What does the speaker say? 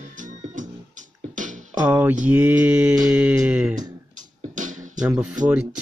Oh yeah. Number 42.